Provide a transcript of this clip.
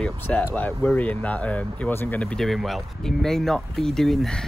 Upset, like worrying that he wasn't going to be doing well. He may not be doing